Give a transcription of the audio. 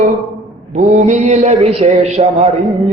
ഭൂമിയിലെ വിശേഷമറിഞ്ഞു.